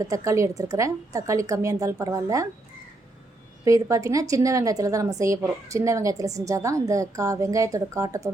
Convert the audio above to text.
தக்காளி எடுத்துருக்கிறேன். தக்காளி கம்மியாக இருந்தாலும் பரவாயில்ல. இப்போ இது பார்த்திங்கன்னா சின்ன வெங்காயத்தில் தான் நம்ம செய்ய போகிறோம். சின்ன வெங்காயத்தில் செஞ்சால் தான் இந்த வெங்காயத்தோட காட்டத்தோட.